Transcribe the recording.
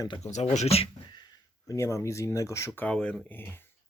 Taką założyć. Nie mam nic innego, szukałem i.